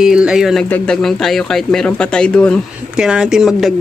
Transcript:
Ayun, nagdagdag lang tayo kahit meron pa tayo doon. Kailangan natin magdagdag.